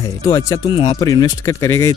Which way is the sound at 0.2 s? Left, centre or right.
Centre.